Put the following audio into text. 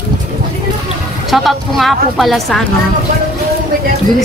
Shoutout po nga po pala sa ano, dun.